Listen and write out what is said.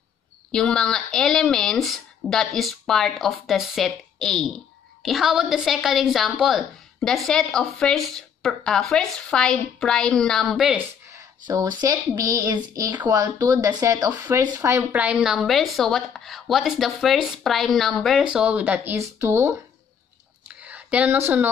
Yung mga elements that is part of the set A. Okay, how about the second example? The set of first five prime numbers. So, set B is equal to the set of first five prime numbers. So, what is the first prime number? So, that is 2. Then, ano sunod?